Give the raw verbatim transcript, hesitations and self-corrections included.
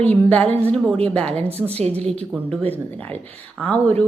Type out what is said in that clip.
ഇംബാലൻസിന് ബോഡിയെ balancing സ്റ്റേജിലേക്ക് കൊണ്ടുവരുന്നതിനാൽ ആ ഒരു.